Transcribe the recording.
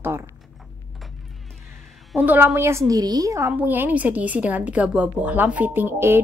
Untuk lampunya sendiri, lampunya ini bisa diisi dengan 3 buah bohlam fitting E